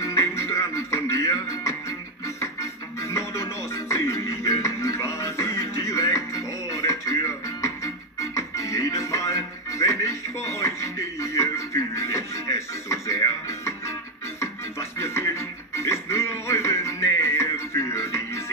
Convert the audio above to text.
Dem Strand von dir. Nord- und Ostsee liegen quasi direkt vor der Tür. Jedes Mal, wenn ich vor euch stehe, fühle ich es so sehr. Was mir fehlt, ist nur eure Nähe für die